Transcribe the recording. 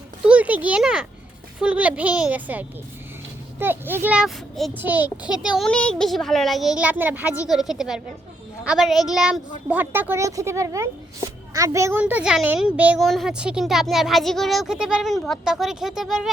তুলতে গিয়ে না ফুলগুলো ভেঙে গেছে আর কি। তো এগুলা হচ্ছে খেতে অনেক বেশি ভালো লাগে। এগুলা আপনারা ভাজি করে খেতে পারবেন, আবার এগুলা ভর্তা করেও খেতে পারবেন। আর বেগুন তো জানেন, বেগুন হচ্ছে কিন্তু আপনারা ভাজি করেও খেতে পারবেন, ভর্তা করে খেতে পারবেন।